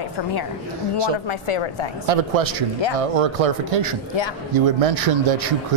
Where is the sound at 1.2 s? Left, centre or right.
Left.